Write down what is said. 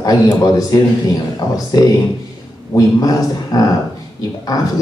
Arguing about the same thing. I was saying we must have, if Africa